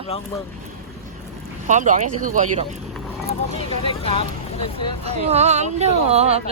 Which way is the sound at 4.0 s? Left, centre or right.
Centre.